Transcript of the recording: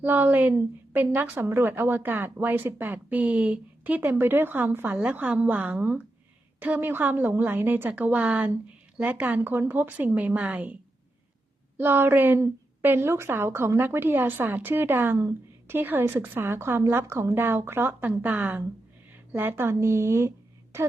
ลอเรนเป็นนักสำรวจอวกาศวัย 18 ปี ที่เต็มไปด้วยความฝันและความหวัง เธอมีความหลงใหลในจักรวาล และการค้นพบสิ่งใหม่ๆ ลอเรนเป็นลูกสาวของนักวิทยาศาสตร์ชื่อดังที่เคยศึกษาความลับของดาวเคราะห์ต่างๆ และตอนนี้เธอ